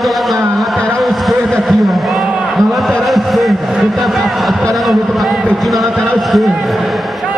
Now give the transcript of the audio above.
Na lateral esquerda aqui, ó. Na lateral esquerda. Quem tá esperando a luta para competir na lateral esquerda.